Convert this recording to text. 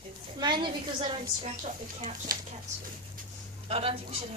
Mainly because they don't scratch up the couch like cats do. I don't think we should.